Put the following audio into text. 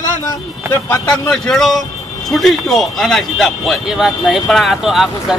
ને તે પતંગનો છેડો છૂટી ગયો આના સીધા ભોય. એ વાત નહીં, પણ આ તો આખું.